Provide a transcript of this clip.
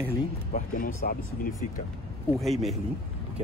Merlim, para quem não sabe, significa o Rei Merlim, porque